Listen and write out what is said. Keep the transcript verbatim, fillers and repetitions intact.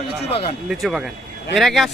লিচু বাগান। লিচু বাগান। এর আগে।